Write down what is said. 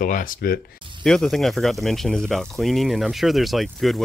The last bit. The other thing I forgot to mention is about cleaning, and I'm sure there's like good